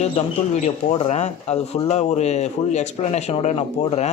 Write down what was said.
தம்தூள் video போடுறேன். அது ஃபுல்லாக ஒரு ஃபுல் எக்ஸ்ப்ளனேஷனோட நான் போடுறேன்.